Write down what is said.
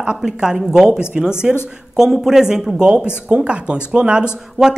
Aplicarem golpes financeiros, como por exemplo golpes com cartões clonados ou até